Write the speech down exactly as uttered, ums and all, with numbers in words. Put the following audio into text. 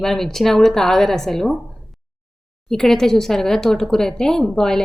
మనం ఇచ్చినా కూడా తాగరు అసలు. ఇక్కడైతే చూసారు కదా, తోటకూర అయితే బాయిల్.